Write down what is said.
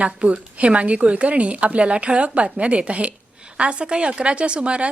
नागपूर. हेमांगी कुलकर्णी आपल्याला ठळक बातम्या देत आहे. आज सकाळी 11च्या सुमारास.